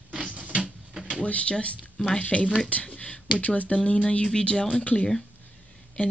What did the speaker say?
Was just my favorite, which was the Lena UV Gel and Clear. And